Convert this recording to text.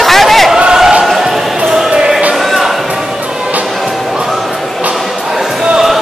가야 돼!